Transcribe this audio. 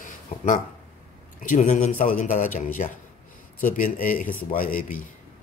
好，那基本上稍微跟大家讲一下，这边 A X Y A B。